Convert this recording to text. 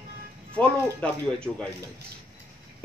Follow WHO guidelines.